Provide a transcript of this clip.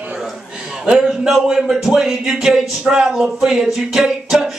There's no in between. You can't straddle a fence. You can't touch.